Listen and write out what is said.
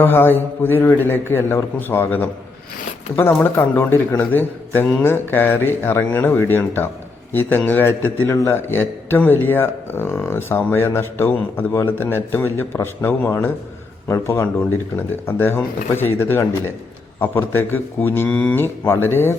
Hi, പുതിയൊരു വീഡിയോയിലേക്ക് എല്ലാവർക്കും സ്വാഗതം. ഇപ്പോൾ നമ്മൾ കണ്ടുകൊണ്ടിരിക്കുന്നത് തെങ്ങ് കയറി ഇറങ്ങണ വീഡിയോ കേട്ടോ. ഈ തെങ്ങ് കയറ്റത്തിലുള്ള ഏറ്റവും വലിയ സമയനഷ്ടവും അതുപോലെ തന്നെ ഏറ്റവും വലിയ പ്രശ്നവുമാണ് നിങ്ങളിപ്പോൾ കണ്ടുകൊണ്ടിരിക്കുന്നത്. അദ്ദേഹം ഇപ്പോൾ ചെയ്തത് കണ്ടില്ലേ, അപ്പുറത്തേക്ക് കുനിഞ്ഞ് വളരെ